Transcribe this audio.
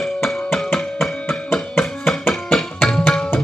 (no speech)